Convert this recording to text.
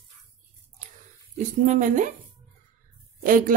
इसमें मैंने 1 गिलास।